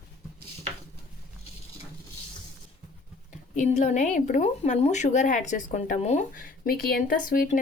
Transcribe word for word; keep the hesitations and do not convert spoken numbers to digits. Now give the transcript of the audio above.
ఇందులోనే ఇప్పుడు మనము షుగర్ యాడ్ చేసుకుంటాము. మీకు ఎంత స్వీట్నెస్.